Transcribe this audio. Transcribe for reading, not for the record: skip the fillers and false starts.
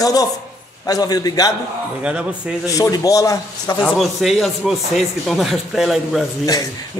Rodolfo, mais uma vez, obrigado. Obrigado a vocês aí. Show de bola. Você tá fazendo a você e a vocês que estão nas telas aí do Brasil. Aí.